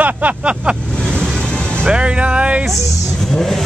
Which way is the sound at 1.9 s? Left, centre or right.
Right.